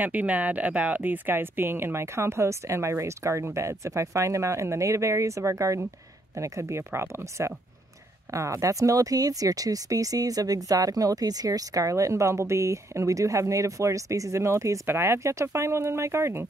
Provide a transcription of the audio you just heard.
Can't be mad about these guys being in my compost and my raised garden beds. If I find them out in the native areas of our garden, then it could be a problem. So that's millipedes, your two species of exotic millipedes here, scarlet and bumblebee. And we do have native Florida species of millipedes, but I have yet to find one in my garden.